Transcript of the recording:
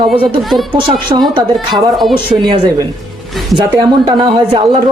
নবজাতকদের পোশাক সহ তাদের খাবার অবশ্যই নিয়ে যাবেন, যাতে এমনটা না হয় যে আল্লাহর।